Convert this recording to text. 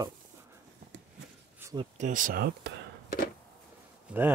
Flip this up.